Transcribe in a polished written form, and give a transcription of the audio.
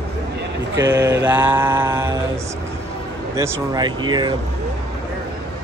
You could ask this one right here.